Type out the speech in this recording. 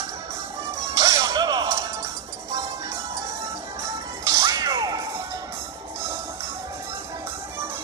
Bayonetta! Ryu!